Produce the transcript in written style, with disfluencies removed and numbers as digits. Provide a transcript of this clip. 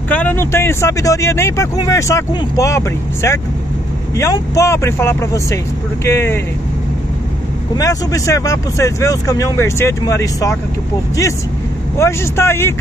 O cara não tem sabedoria nem para conversar com um pobre, certo? E é um pobre falar para vocês, porque começa a observar para vocês verem os caminhão Mercedes Mariçoca que o povo disse. Hoje está aí,